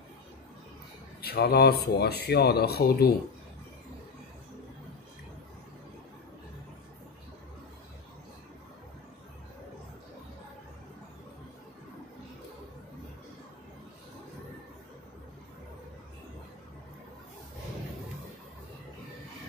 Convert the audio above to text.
调到所需要的厚度。